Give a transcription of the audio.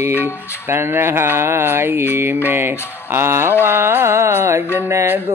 तन्हाई में आवाज न।